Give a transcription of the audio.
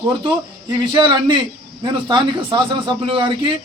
కోరుతూ ఈ విషయాలన్నీ నేను స్థానిక శాసనసభ్యులు గారికి,